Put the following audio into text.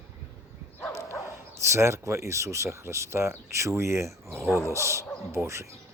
Церква Ісуса Христа чує голос Божий.